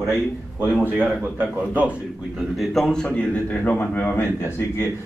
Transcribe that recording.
Por ahí podemos llegar a contar con dos circuitos, el de Thompson y el de Tres Lomas nuevamente. Así que